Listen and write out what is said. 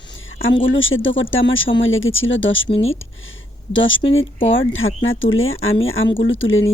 আমগুলো সেদ্ধ করতে আমার সময় লেগেছিল 10 মিনিট। 10 মিনিট পর ঢাকনা তুলে আমি আমগুলো তুলে নিচ্ছি।